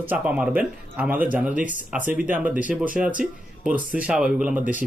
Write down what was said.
চাপা মারবেন। আমাদের জানার রিস্ক আছে বিধে আমরা দেশে বসে আছি, পরিস্থিতি স্বাভাবিক হলে আমরা দেশে।